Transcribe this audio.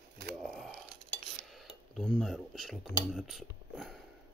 うわ、どんなやろ、白熊のやつ。